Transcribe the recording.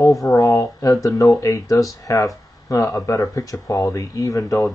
Overall, the Note8 does have a better picture quality, even though